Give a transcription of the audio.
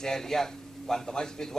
Liar, cuanto más espiritual.